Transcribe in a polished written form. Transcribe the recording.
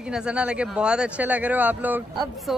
की नजर ना लगे, बहुत अच्छे लग रहे हो आप लोग। अब।